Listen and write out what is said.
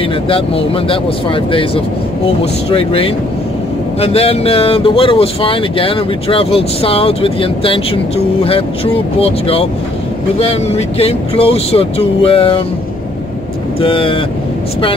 At that moment. That was 5 days of almost straight rain. And then the weather was fine again, and we traveled south with the intention to head through Portugal. But when we came closer to the Spanish